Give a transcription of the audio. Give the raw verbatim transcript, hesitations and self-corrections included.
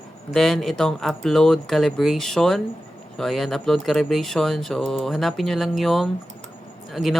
Then, itong upload calibration. So, ayan, upload calibration. So, hanapin nyo lang yung ginawa.